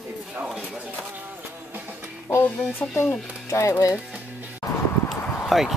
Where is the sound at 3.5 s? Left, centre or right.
Left.